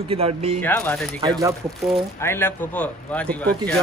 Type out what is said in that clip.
की लाडली। क्या बात है जी, I love फुप्पो। I love फुप्पो, वाह जी वाह। फुप्पो की।